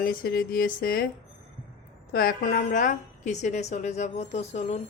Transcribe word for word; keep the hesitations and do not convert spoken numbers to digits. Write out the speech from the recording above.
ছেড়ে দিয়েছে। তো এখন আমরা কিচেনে চলে যাব। তো চলুন।